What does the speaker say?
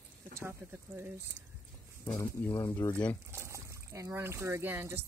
The top of the clothes. You run them through again? And run them through again, just.